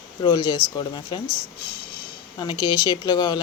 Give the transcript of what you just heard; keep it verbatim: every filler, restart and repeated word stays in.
Role చేసుకోవడమే friends. మనకి ఏ షేప్లో కావాలంటే.